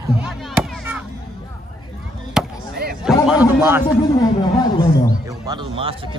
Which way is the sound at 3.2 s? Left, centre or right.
Centre.